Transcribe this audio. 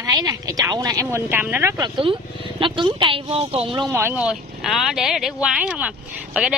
Thấy nè, cái chậu nè em Quỳnh cầm nó rất là cứng, nó cứng cây vô cùng luôn mọi người. Đó, để là để quái không à. Và cái